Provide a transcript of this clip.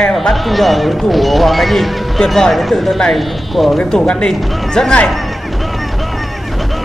Và bắt cung gở đối thủ Hoàng Thái Nhi. Tuyệt vời đến từ tên này của game thủ Gandhi, rất hay.